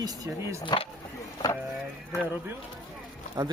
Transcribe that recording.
200 різних виробів.